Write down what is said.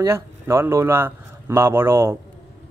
Nhé. Đó là đôi loa M Pro.